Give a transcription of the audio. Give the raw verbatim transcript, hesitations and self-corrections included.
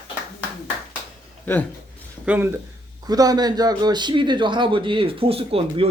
예. 그러면 그 다음에 이제 그 십이 대조 할아버지 보수권 묘.